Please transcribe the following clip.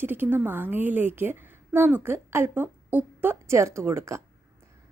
ഇരിക്കുന്ന മാങ്ങയിലേക്ക് നമുക്ക് അല്പം ഉപ്പ് ചേർത്ത് കൊടുക്കാം.